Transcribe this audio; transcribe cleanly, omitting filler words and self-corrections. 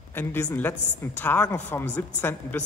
In diesen letzten Tagen vom 17. bis